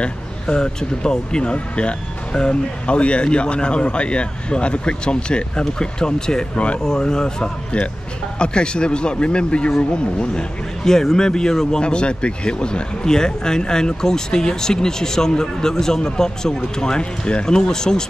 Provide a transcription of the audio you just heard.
To the bog, you know. Yeah. Oh yeah, yeah. And you want to have Oh, right, yeah. Right. Have a quick Tom Tit. Have a quick Tom Tit, right. Or an Earther. Yeah. Okay, so there was like Remember You're a Womble, wasn't there? Yeah, Remember You're a Womble. That was a big hit, wasn't it? Yeah, and of course the signature song that was on the box all the time. Yeah. And all the sauce